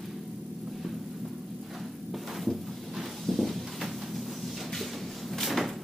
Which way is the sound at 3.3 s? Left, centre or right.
Centre.